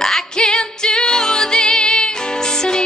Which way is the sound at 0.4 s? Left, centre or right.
Left.